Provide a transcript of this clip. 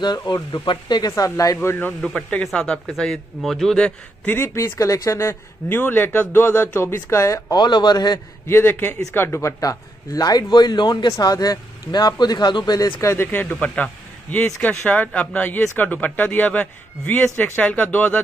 और दुपट्टे के साथ, light weight lawn दुपट्टे के साथ आपके साथ ये मौजूद है। 3 पीस कलेक्शन है, न्यू लेटेस्ट 2024 का है, ऑल ओवर है। ये देखें इसका दुपट्टा light weight lawn के साथ है। मैं आपको दिखा दूं पहले इसका, देखें दुपट्टा, ये इसका शर्ट अपना, ये इसका दुपट्टा दिया हुआ है। VS textile का।